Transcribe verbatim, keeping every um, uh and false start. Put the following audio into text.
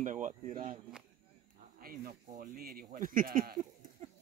Voy a tirar. Ay, no, colirio, voy a tirar.